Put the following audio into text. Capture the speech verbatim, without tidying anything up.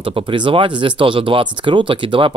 Попризывать. Здесь тоже двадцать круток, и давай.